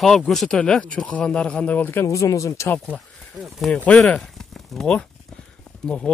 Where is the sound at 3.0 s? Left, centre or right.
Centre.